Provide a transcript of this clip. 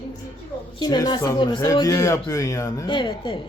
Kime nasip Çeyiz sandığı, olursa o giyer. hediye yapıyorsun yani. Evet.